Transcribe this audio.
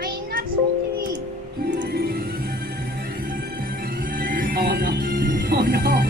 I'm not supposed to be. Oh no. Oh no.